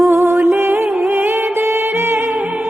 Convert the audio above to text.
খুলে দে রে।